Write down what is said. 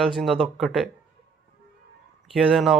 చేయాల్సింది అదొక్కటే. ఏదైనా.